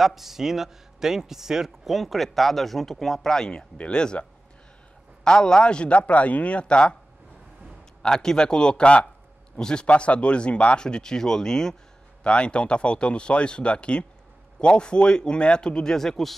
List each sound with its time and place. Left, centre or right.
0.0 s a man's voice: centre; by 7.0 s left
8.0 s speech: centre